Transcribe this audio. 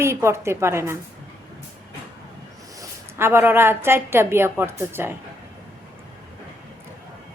পড়তে পারে না। আবার ওরা চারটা বিয়া করতে চায়।